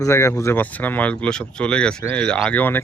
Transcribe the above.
জায়গা খুঁজে পাচ্ছে না, মাছগুলো সব চলে গেছে। আগে অনেক।